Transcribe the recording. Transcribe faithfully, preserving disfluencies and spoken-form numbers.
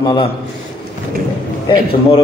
Malam. And tomorrow.